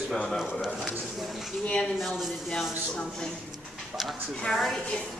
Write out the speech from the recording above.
Found out what happened. Yeah, they melted it down or something. Harry, if